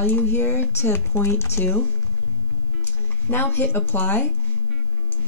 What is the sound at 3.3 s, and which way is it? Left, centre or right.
Speech, left.